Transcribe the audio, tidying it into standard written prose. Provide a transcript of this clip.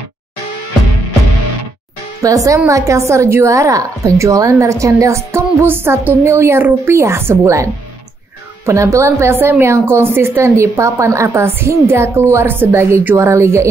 PSM Makassar juara, penjualan merchandise tembus 1 miliar rupiah sebulan. Penampilan PSM yang konsisten di papan atas hingga keluar sebagai juara Liga.